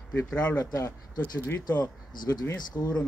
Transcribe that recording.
Pripravljata to čudovito zgodovinsko uro.